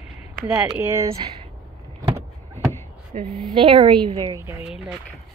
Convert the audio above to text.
That is very, very dirty. Look.